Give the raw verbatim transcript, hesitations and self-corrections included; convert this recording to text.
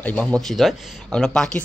এই মোহাম্মদ হৃদয়। আমরা পাকিস্তান।